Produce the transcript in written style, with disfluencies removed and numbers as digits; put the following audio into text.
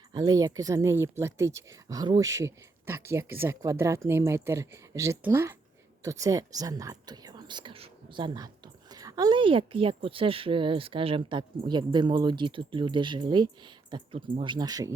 Але як за неї платить гроші, так як за квадратний метр житла, то це занадто, я вам скажу, занадто. Але як оце ж, скажімо так, якби молоді тут люди жили, так тут можна ж.